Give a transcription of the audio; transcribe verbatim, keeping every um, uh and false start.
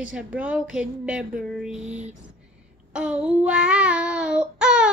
And broken memories. Oh wow, oh.